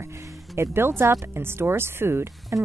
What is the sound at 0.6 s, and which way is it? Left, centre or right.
A woman's voice, right.